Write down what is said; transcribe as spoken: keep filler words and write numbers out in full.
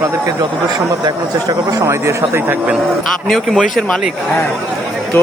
আপনাদেরকে যতদূর সম্ভব দেখানোর চেষ্টা করবো, সময় দিয়ে সাথেই থাকবেন। আপনিও কি মহিষের মালিক? হ্যাঁ। তো।